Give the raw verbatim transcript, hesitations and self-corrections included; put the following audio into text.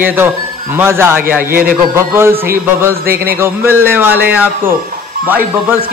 तो मजा आ गया। ये देखो बबल्स ही बबल्स देखने को मिलने वाले हैं आपको भाई। बबल्स।